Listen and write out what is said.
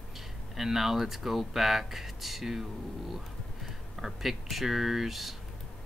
And now let's go back to our pictures.